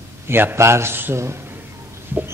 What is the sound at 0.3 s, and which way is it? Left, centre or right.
A man's voice, right.